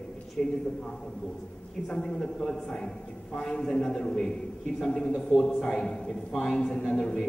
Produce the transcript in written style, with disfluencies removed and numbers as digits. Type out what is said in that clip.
It changes the path and goes. Keep something on the third side, it finds another way. Keep something on the fourth side, it finds another way.